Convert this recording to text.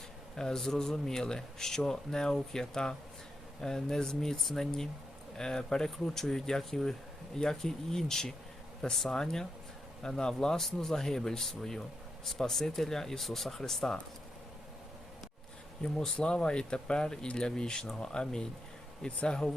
Зрозуміли, що неуки та незміцнені перекручують, як і інші писання, на власну загибель свою Спасителя Ісуса Христа. Йому слава і тепер, і для вічного. Амінь. І це.